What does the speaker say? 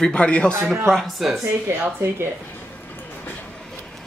Everybody else in the process. I'll take it. I'll take it.